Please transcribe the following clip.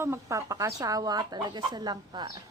Magpapakasawa talaga sa langka.